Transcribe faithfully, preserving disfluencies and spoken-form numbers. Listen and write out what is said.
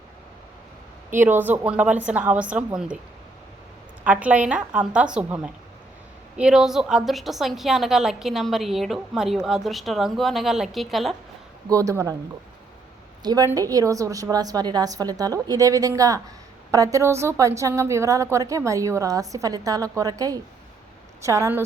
ఈరోజు ఉండవలసిన అవసరం ఉంది. అట్లయినా అంతా శుభమే. ఈరోజు అదృష్ట సంఖ్య అనగా లక్కీ నెంబర్ ఏడు మరియు అదృష్ట రంగు అనగా లక్కీ కలర్ గోధుమ రంగు. ఇవండి ఈరోజు వృషభ రాశి వారి రాశి ఫలితాలు. ఇదే విధంగా ప్రతిరోజు పంచాంగం వివరాల కొరకే మరియు రాశి ఫలితాల కొరకై ఛానల్ను.